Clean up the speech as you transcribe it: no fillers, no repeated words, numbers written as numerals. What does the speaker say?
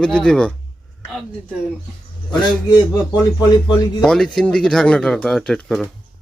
দিয়ে দিব। আর দিতে হবে না। পলিথিন দিকে ঢাকনাটা টাইট করো।